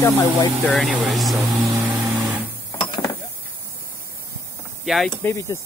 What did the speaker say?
Got my wife there anyway, so. Yeah, maybe just.